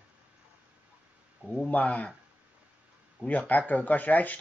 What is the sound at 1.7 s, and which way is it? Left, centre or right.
Speech, left.